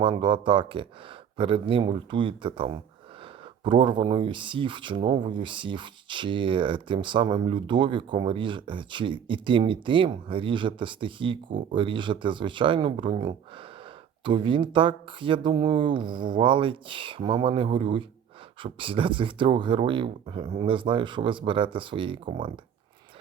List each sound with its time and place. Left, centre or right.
0.0 s speech: right